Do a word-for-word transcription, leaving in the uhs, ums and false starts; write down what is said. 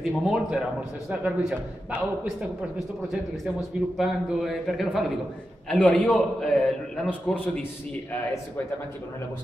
Molto, eravamo lo stesso, però diciamo, ma ho questa, questo progetto che stiamo sviluppando, eh, perché non farlo? Dico, allora io eh, l'anno scorso dissi a Ezio Guaitamacchi, Brunella.